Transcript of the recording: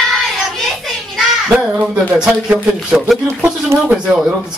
영기스입니다. 네, 여러분들 네, 잘 기억해 주십시오. 네, 그리고 포즈 좀 하고 계세요. 여러분들.